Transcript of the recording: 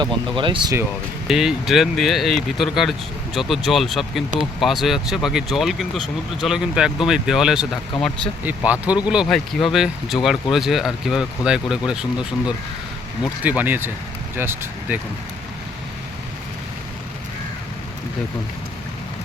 বন্ধ করাই শ্রেয় হবে। এই ড্রেন দিয়ে এই ভিতরকার যত জল সব কিন্তু পাস হয়ে যাচ্ছে, বাকি জল কিন্তু সমুদ্রের জলও কিন্তু একদম এই দেওয়ালে এসে ধাক্কা মারছে। এই পাথরগুলো ভাই কিভাবে জোগাড় করেছে আর কিভাবে খোদাই করে করে সুন্দর সুন্দর মূর্তি বানিয়েছে, জাস্ট দেখুন দেখুন।